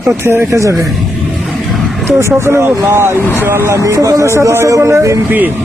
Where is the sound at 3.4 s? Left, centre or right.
Right.